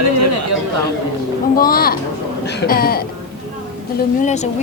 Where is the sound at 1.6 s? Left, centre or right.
Left.